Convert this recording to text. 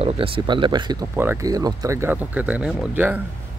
Claro que sí, par de pejitos por aquí, los tres gatos que tenemos ya.